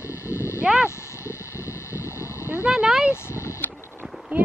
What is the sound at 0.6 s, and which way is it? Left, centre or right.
Speech, centre.